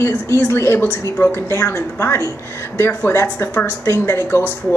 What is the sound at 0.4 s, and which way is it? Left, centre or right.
A woman's voice, left.